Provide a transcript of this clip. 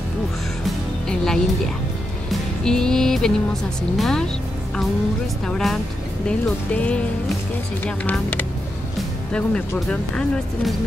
En la India. Y venimos a cenar a un restaurante del hotel que se llama... Traigo mi acordeón. Ah, no, este no es mi